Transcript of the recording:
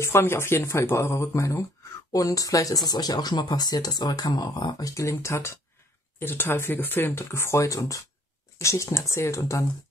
Ich freue mich auf jeden Fall über eure Rückmeldung. Und vielleicht ist es euch ja auch schon mal passiert, dass eure Kamera euch gelingt hat. Ihr total viel gefilmt und gefreut und Geschichten erzählt und dann